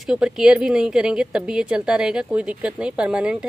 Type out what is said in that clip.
इसके ऊपर केयर भी नहीं करेंगे तब भी ये चलता रहेगा, कोई दिक्कत नहीं, परमानेंट है।